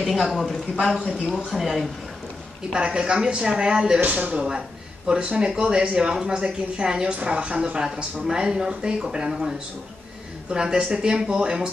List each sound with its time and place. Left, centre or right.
0.0 s a woman's voice: centre
2.7 s a woman's voice: centre